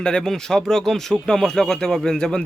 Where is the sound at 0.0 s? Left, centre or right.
Centre.